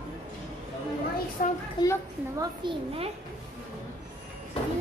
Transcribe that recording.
Ja, ikke sant? Knottene var fine.